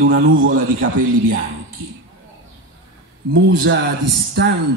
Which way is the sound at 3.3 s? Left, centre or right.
Right.